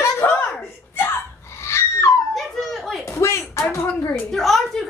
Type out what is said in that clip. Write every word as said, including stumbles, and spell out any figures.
Wait, Wait, I'm hungry. There are two.